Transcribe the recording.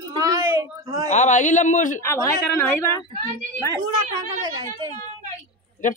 अब आएगी लंबू। अब हाय करन आई बा। बस। कूड़ा फेंक दे गए थे। जब।